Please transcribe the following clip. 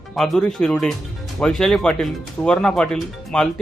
Madhuri Shirude, Vaishali Patil, Suvarna Patil, Malati.